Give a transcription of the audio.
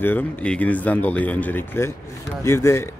Ediyorum ilginizden dolayı öncelikle. Bir de